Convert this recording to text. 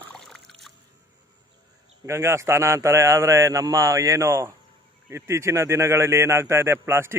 ಗಂಗಾ ಸ್ನಾನ ಅಂತಾರೆ. ಆದರೆ ನಮ್ಮ ಏನು ಇತ್ತೀಚಿನ ದಿನಗಳಲ್ಲಿ ಏನಾಗ್ತಾ ಇದೆ, ಪ್ಲಾಸ್ಟಿಕ್.